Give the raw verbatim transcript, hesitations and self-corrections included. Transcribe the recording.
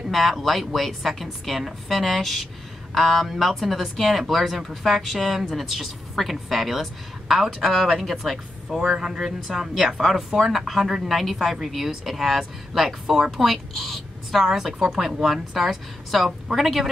Matte, lightweight, second skin finish. Um, melts into the skin, it blurs imperfections, and it's just freaking fabulous. Out of, I think it's like four hundred and some, yeah, out of four hundred ninety-five reviews, it has like four point eight stars, like four point one stars. So we're gonna give it